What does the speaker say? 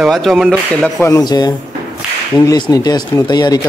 વાંચવા માંડો કે લખવાનું છે? ઇંગ્લિશની ટેસ્ટનું તૈયારી.